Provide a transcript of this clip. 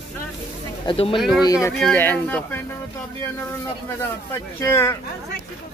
هادو هما اللوينات اللي عنده.